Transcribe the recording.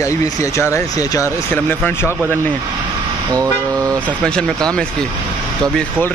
आई हुई CHR है, CHR, इसके लिए हमने फ्रंट शॉक बदलने हैं और सस्पेंशन में काम है इसकी, तो अभी खोल।